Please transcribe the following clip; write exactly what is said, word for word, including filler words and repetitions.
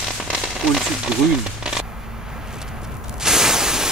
und grün.